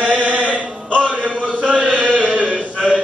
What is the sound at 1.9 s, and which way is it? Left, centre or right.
Chant, right.